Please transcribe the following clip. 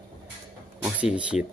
ออกซิก็ฉีด